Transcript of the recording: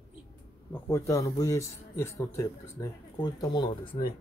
こういったVHS のテープですね。こういったものをですね、